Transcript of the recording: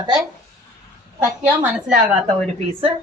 തയ്ക്കാൻ മനസ്സിലാകാത്ത ഒരു പീസ്.